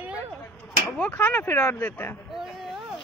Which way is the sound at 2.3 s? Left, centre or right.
Centre.